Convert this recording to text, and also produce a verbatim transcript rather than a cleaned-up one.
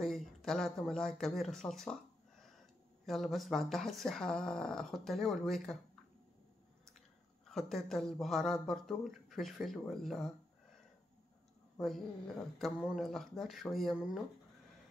ثلاثة ملاعق كبيرة صلصة. يلا بس بعد ده هسي هاخد له الويكة. حطيت البهارات برضو، الفلفل وال والكمون الأخضر شوية منه.